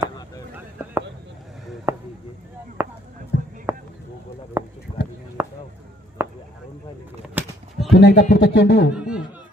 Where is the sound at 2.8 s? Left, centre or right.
Centre.